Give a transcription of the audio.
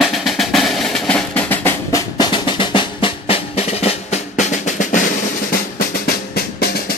(no speech)